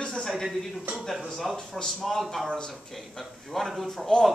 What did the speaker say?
Use this identity to prove that result for small powers of k. But if you want to do it for all